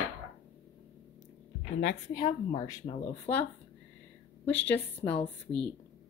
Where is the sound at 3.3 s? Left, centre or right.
Left.